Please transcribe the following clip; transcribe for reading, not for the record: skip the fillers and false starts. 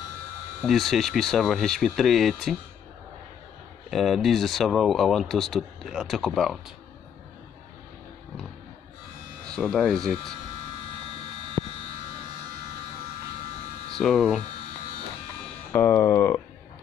This HP server, HP 380. This is the server I want us to talk about. So that is it. So.